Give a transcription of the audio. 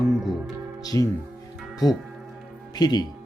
구, 징, 북, 피리.